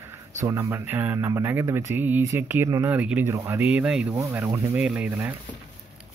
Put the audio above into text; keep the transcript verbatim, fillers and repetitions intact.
So நம்ம நம்ம நகத்தை வச்சு ஈஸியாக கீறணுன்னா அது கிழிஞ்சிரும். அதே தான் இதுவும், வேறு ஒன்றுமே இல்லை இதில்.